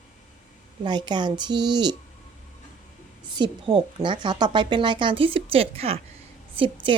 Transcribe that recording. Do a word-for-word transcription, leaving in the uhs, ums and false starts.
รายการที่ สิบหก นะคะ ต่อไปเป็นรายการที่ สิบเจ็ด ค่ะ สิบเจ็ด